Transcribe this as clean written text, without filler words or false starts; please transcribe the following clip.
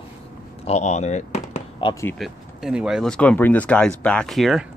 I'll honor it. I'll keep it. Anyway, let's go and bring this guy's back here.